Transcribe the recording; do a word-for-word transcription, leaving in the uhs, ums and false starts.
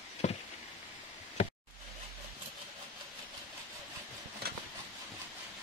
(no speech)